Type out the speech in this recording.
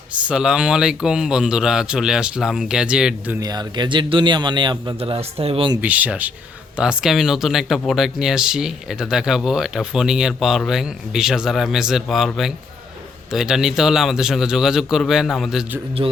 আসসালামু আলাইকুম বন্ধুরা, চলে আসলাম গ্যাজেট দুনিয়ার। গ্যাজেট দুনিয়া মানে আপনাদের আস্থা এবং বিশ্বাস। তো আজকে আমি নতুন একটা প্রোডাক্ট নিয়ে আসছি, এটা দেখাবো। এটা ফোনিংয়ের power bank, 20,000 mAh power bank. তো এটা নিতে হলে আমাদের সঙ্গে যোগাযোগ করবেন। আমাদের।